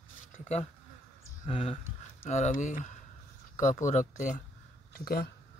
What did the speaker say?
ठीक है। और अभी कपूर रखते हैं, ठीक है।